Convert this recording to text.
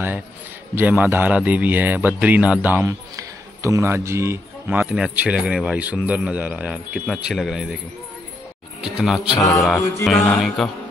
है, जय माँ धारा देवी है, बद्रीनाथ धाम, तुंगनाथ जी, माँ इतने अच्छे लग रहे हैं भाई, सुंदर नज़ारा यार, कितना अच्छे लग रहे हैं, देखो कितना अच्छा लग रहा है नहाने का।